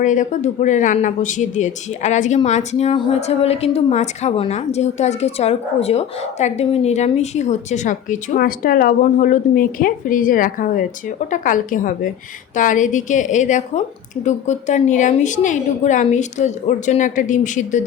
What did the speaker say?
এই দেখো দুপুরে রান্না বসিয়ে দিয়েছি। আর আজকে মাছ নেওয়া হয়েছে বলে কিন্তু মাছ খাবো না, যেহেতু আজকে চড়ক পুজো, তো একদমই নিরামিষই হচ্ছে সব কিছু। মাছটা লবণ হলুদ মেখে ফ্রিজে রাখা হয়েছে, ওটা কালকে হবে। তো আর এদিকে এই দেখো ডুগ্গুর তো আর নিরামিষ নেই, ডুগ্গুর আমিষ, তো ওর জন্য একটা ডিম সিদ্ধ।